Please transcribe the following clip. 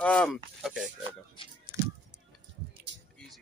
Okay, there we go. Easy.